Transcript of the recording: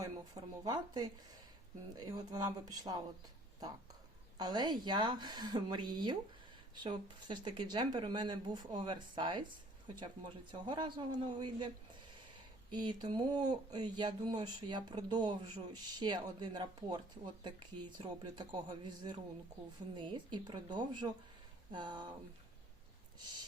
Формувати. І от вона би пішла от так. Але я мрію, щоб все ж таки джемпер у мене був оверсайз, хоча б, може, цього разу воно вийде. І тому я думаю, що я продовжу ще один рапорт, от такий зроблю такого візерунку вниз, і продовжу.